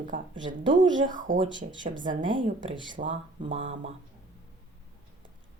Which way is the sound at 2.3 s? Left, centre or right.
Right.